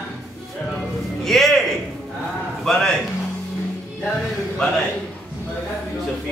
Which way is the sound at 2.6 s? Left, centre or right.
Centre.